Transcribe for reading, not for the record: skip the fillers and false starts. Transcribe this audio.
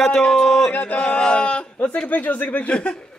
Let's take a picture. Let's take a picture.